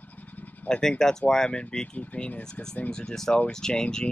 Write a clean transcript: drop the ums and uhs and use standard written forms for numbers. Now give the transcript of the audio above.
I think that's why I'm in beekeeping, is because things are just always changing.